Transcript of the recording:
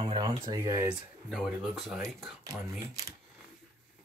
Helmet on so you guys know what it looks like on me.